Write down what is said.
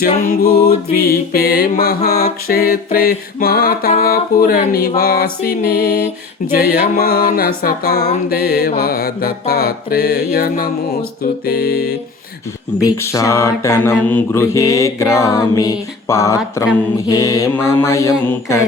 జంబూద్వీపే మహాక్షేత్రే మాతాపుర నివాసినే జయమానసతాం దేవ దత్తాత్రేయ నమోస్తుతే. భిక్షాటనం గృహే గ్రామే పాత్రం హేమమయం.